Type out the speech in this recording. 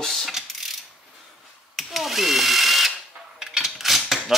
No.